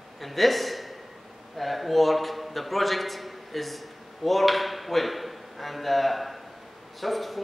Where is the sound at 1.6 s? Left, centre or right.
Centre.